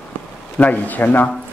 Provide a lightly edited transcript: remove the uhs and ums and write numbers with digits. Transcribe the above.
那以前呢？